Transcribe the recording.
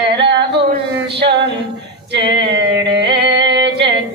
গুলশান ছেড়ে।